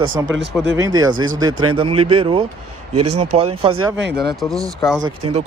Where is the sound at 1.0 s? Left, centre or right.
Right.